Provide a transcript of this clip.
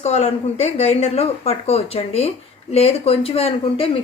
కావాలనుకుంటే గ్రైండర్లో పట్టుకోవచ్చండి, లేదు కొంచెమే అనుకుంటే.